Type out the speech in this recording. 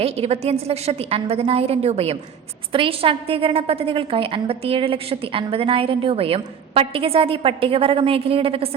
25,50,000 രൂപയും സ്ത്രീ ശാക്തീകരണ പദ്ധതികൾക്കായി 57,50,000 രൂപയും പട്ടികജാതി പട്ടികവർഗ മേഖലയുടെ വികസന.